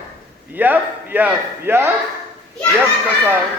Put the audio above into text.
F F F F sound.